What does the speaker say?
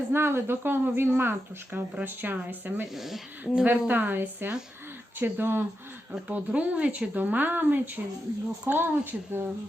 Знали, до кого він, матушка, обращається, Ну, звертається, чи до подруги, чи до мами, чи до кого, чи до.